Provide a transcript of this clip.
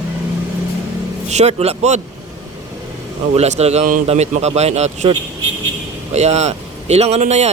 Shirt, wala pod. Ah, wala talagang damit, mga kabayan, at shirt. Kaya ilang ano na yan?